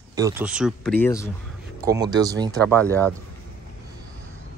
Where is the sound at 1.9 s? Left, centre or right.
Centre.